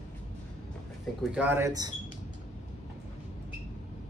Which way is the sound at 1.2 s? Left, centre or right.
Centre.